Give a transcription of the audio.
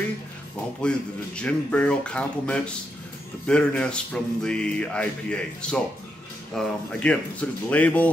But hopefully the gin barrel complements the bitterness from the IPA. So again, let's look at the label.